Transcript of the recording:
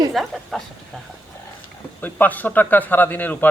যাক, 500 টাকা হয়। ওই 500 টাকা সারাদিনের উপার্জন।